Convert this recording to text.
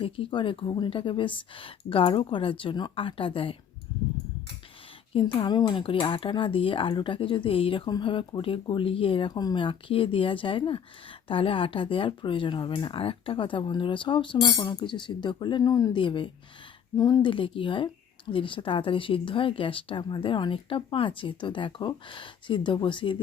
কী করে ঘুগনিটাকে বেশ গাঢ় করার জন্য আটা দেয়, কিন্তু আমি মনে করি আটা না দিয়ে আলুটাকে যদি এইরকমভাবে করে গলিয়ে এরকম মাখিয়ে দেওয়া যায় না, তাহলে আটা দেওয়ার প্রয়োজন হবে না। আর একটা কথা বন্ধুরা, সব সময় কোনো কিছু সিদ্ধ করলে নুন দেবে। নুন দিলে কি হয়, জিনিসটা তাড়াতাড়ি সিদ্ধ হয়, গ্যাসটা আমাদের অনেকটা বাঁচে। তো দেখো সিদ্ধ বসিয়ে।